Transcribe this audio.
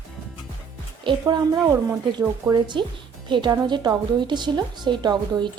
এরপর আমরা ওর মধ্যে যোগ করেছি ফেটানো যে টক দইটি ছিল সেই টক দইটি।